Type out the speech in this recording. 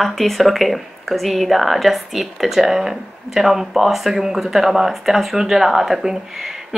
Solo che così da Just Eat, cioè, c'era un posto che comunque tutta roba strasurgelata, quindi.